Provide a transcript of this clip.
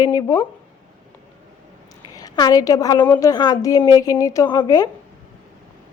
নিব। আর এটা ভালো মতো হাত দিয়ে মেখে নিতে হবে।